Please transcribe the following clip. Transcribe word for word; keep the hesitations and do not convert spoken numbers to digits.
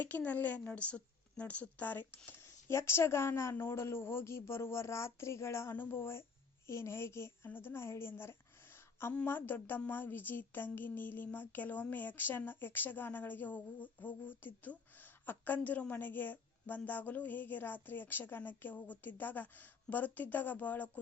ಬೆಳಕಿನಲ್ಲೇ ನಡೆಸು ನಡೆಸುತ್ತಾರೆ. ಯಕ್ಷಗಾನ ನೋಡಲು ಹೋಗಿ ಬರುವ ರಾತ್ರಿಗಳ ಅನುಭವ ಏನು ಹೇಗೆ ಅನ್ನೋದನ್ನು ಹೇಳಿ ಅಂದಾರೆ. ಅಮ್ಮ, ದೊಡ್ಡಮ್ಮ, ವಿಜಿ, ತಂಗಿ ನೀಲಿಮಾ ಕೆಲವೊಮ್ಮೆ ಯಕ್ಷ ಯಕ್ಷಗಾನಗಳಿಗೆ ಹೋಗು ಹೋಗುತ್ತಿದ್ದು. ಅಕ್ಕಂದಿರು ಮನೆಗೆ ಬಂದಾಗಲೂ ಹೇಗೆ ರಾತ್ರಿ ಯಕ್ಷಗಾನಕ್ಕೆ ಹೋಗುತ್ತಿದ್ದಾಗ ಬರುತ್ತಿದ್ದಾಗ ಬಹಳ.